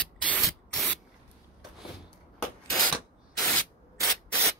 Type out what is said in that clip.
(no speech)